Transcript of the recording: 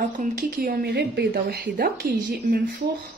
معكم كيك يومي غير بيضة واحدة، كيجي منفوخ.